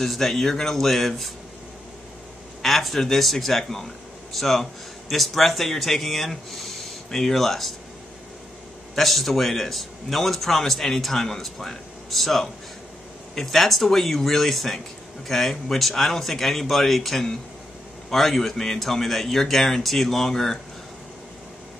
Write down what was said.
That you're going to live after this exact moment. So this breath that you're taking in, maybe your last. That's just the way it is. No one's promised any time on this planet. So if that's the way you really think, okay, which I don't think anybody can argue with me and tell me that you're guaranteed longer.